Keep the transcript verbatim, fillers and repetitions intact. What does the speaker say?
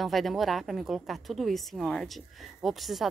Então vai demorar pra mim colocar tudo isso em ordem. Vou precisar